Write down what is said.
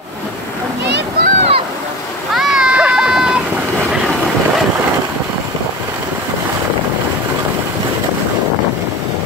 Hai.